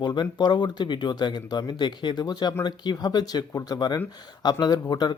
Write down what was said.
বলবেন, পরবর্তী ভিডিওতে কিন্তু আমি দেখিয়ে দেবো যে আপনারা কিভাবে চেক করতে পারেন আপনাদের ভোটার।